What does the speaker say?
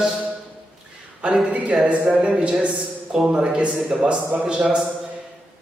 Hani dedik ya ezberlemeyeceğiz. Konulara kesinlikle basit bakacağız.